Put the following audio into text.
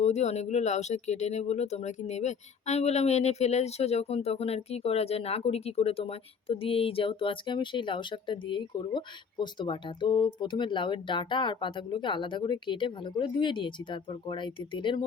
বৌদি অনেকগুলো লাউ শাক কেটে এনে বললো, তোমরা কি নেবে? আমি বললাম, এনে ফেলেছো যখন তখন আর কি করা যায়, না করি কি করে তোমায়, তো দিয়েই যাও। তো আজকে আমি সেই লাউ শাকটা দিয়েই করব পোস্ত বাটা। তো প্রথমে লাউয়ের ডাঁটা আর পাতাগুলোকে আলাদা করে কেটে ভালো করে ধুয়ে নিয়েছি। তারপর কড়াইতে তেলের